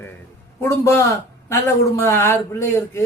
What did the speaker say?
குடும்பம் நல்ல குடும்பம், 6 பிள்ளை இருக்கு.